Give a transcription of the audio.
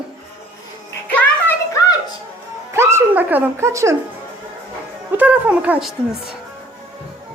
Kaan, hadi kaç. Kaçın bakalım, kaçın. Bu tarafa mı kaçtınız?